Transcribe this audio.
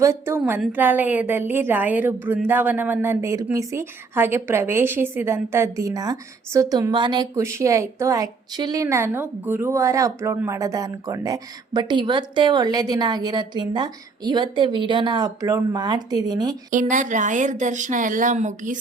ಇವತ್ತು ಮಂತ್ರಾಲಯದಲ್ಲಿ ರಾಯರು ಬೃಂದಾವನವನ್ನು ನಿರ್ಮಿಸಿ ಹಾಗೆ ಪ್ರವೇಶಿಸಿದಂಥ ದಿನ. ಸೊ ತುಂಬಾ ಖುಷಿ ಆಯಿತು. ಆ್ಯಕ್ಚುಲಿ ನಾನು ಗುರುವಾರ ಅಪ್ಲೋಡ್ ಮಾಡೋದ ಅಂದ್ಕೊಂಡೆ, ಬಟ್ ಇವತ್ತೇ ಒಳ್ಳೆ ದಿನ ಆಗಿರೋದ್ರಿಂದ ಇವತ್ತೇ ವಿಡಿಯೋನ ಅಪ್ಲೋಡ್ ಮಾಡ್ತಿದ್ದೀನಿ. ಇನ್ನು ರಾಯರ ದರ್ಶನ ಎಲ್ಲ.